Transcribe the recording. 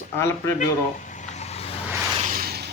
Alappuzha bureau.